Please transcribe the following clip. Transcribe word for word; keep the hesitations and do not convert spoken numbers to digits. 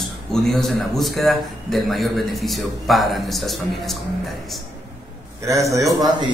Unidos en la búsqueda del mayor beneficio para nuestras familias comunitarias. Gracias a Dios, va.